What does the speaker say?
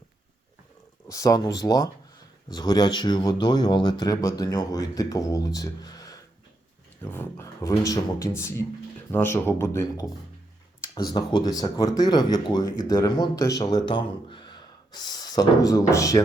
Санузла з гарячою водою, але треба до нього йти по вулиці. В іншому кінці нашого будинку знаходиться квартира, в якої іде ремонт теж, але там санузел ще.